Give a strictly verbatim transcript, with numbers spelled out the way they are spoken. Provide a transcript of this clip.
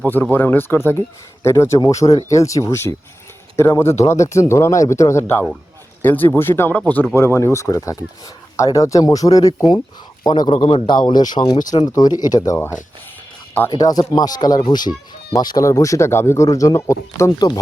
প্রচুর পরিমাণে ইউজ করে থাকি। এটা হচ্ছে মসুরের এলচি ভুসি। এটার মধ্যে ধোলা দেখছেন, ধোলা না, এর ভিতরে আছে ডাউল। এলচি ভুসিটা আমরা প্রচুর পরিমাণে ইউজ করে থাকি। আর এটা হচ্ছে মসুরেরই কোন অনেক রকমের ডাউলের সংমিশ্রণ তৈরি, এটা দেওয়া হয়। আর এটা আছে মাসকালার ভুসি। মাসকালার ভুসিটা গাভী গরুর জন্য অত্যন্ত।